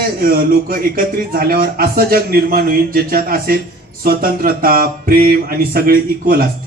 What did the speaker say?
लोक एकत्रित झाल्यावर असं जग निर्माण होईल ज्याच्यात असेल स्वतंत्रता, प्रेम आणि सगळे इक्वल असतील.